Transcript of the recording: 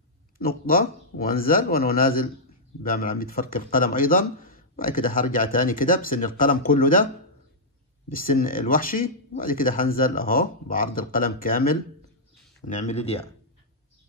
نقطة وانزل، وأنا نازل بعمل عملية فرك القلم أيضا. بعد كده هرجع تاني كده بسن القلم كله ده بالسن الوحشي، وبعد كده هنزل اهو بعرض القلم كامل ونعمل الياء.